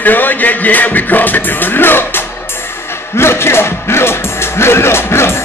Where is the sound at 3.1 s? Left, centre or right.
Left.